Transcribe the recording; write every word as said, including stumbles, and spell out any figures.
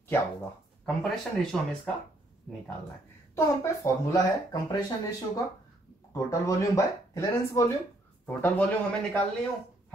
क्या होगा। Compression ratio हमें इसका निकालना है। तो हम पे फॉर्मूला है कंप्रेशन रेशियो का, total volume by clearance volume. Total volume हमें निकालनी हो।